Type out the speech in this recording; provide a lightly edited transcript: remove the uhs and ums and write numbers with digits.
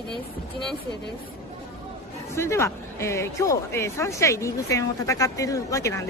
です。1年生です。それでは、今日、3試合リーグ戦を戦っているわけなん